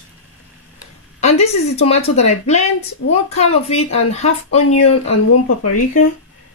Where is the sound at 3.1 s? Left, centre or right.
Centre.